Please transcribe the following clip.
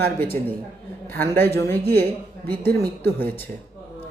আর বেঁচে নেই। ঠান্ডায় জমে গিয়ে বৃদ্ধের মৃত্যু হয়েছে।